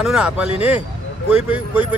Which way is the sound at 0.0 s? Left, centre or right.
Centre.